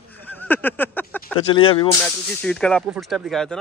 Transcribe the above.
तो चलिए अभी वो मेटल की शीट कल आपको फुटस्टेप दिखाया था ना।